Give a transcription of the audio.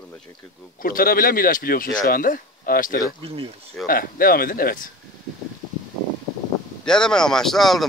Çünkü Kurtarabilen bir ilaç biliyor musunuz Yani. şu anda? Ağaçları. Yok. Bilmiyoruz. Yok. Heh, devam edin, evet. Deneme amaçlı aldım.